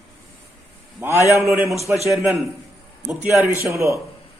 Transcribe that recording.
మా హయాంలోనే municipal chairman Mukhtiyar విషయంలో.